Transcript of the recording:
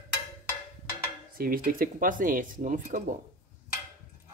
O serviço tem que ser com paciência, senão não fica bom.